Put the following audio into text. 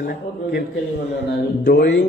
কিন্তু ডয়িং।